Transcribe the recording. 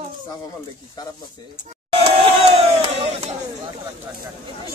সাফা মারলে কি খারাপ মারছে?